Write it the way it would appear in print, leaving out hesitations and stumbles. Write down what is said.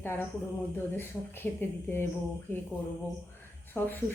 তাড়াহুড়োর মধ্যে ওদের সব খেতে দিতে দেবো, খেয়ে করবো সব।